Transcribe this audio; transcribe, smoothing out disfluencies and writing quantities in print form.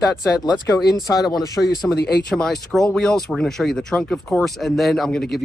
That said, let's go inside. I want to show you some of the HMI scroll wheels. We're going to show you the trunk, of course, and then I'm going to give